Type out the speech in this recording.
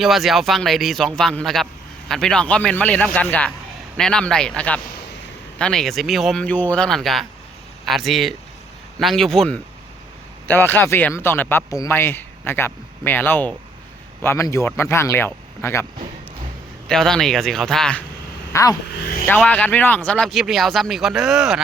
อยู่ว่าสิเอาฝั่งใดดีสองฝั่งนะครับ คันพี่น้องคอมเมนต์มาเล่นนำกันก็แนะนำได้นะครับ ทางนี้ก็สิมีฮ่มอยู่ ทางนั้นก็อาจสินั่งอยู่พุ้น แต่ว่าคาเฟ่มันต้องได้ปรับปรุงใหม่นะครับ แม่เราว่ามันโยดมันพังแล้วนะครับ แต่ว่าทางนี้ก็สิเข้าท่า เอา จั่งว่ากันพี่น้อง สำหรับคลิปนี้เอาส่ำนี้ก่อนเด้อ